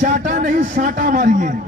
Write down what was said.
चाटा नहीं साटा मारिए।